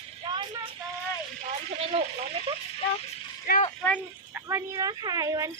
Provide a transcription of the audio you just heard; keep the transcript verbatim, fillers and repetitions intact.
ร้อนมากเลย ร้อนใช่ไหมลูก ร้อนไหมครับ เราเราวันวันนี้เราถ่ายวัน